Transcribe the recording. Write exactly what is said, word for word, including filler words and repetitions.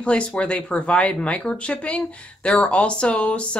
Place where they provide microchipping. There are also some